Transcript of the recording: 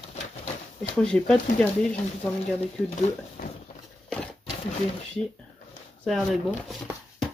Et je crois que j'ai pas tout gardé, je ne vous en ai gardé que deux. Je vérifie. Ça a l'air d'être bon.